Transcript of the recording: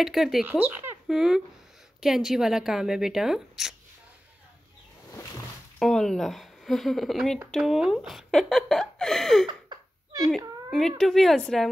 बैठ कर देखो। कैंची वाला काम है बेटा। ओला मिट्टू, मिट्टू भी हंस रहा है।